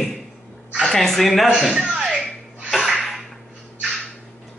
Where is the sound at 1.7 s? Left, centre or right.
Centre.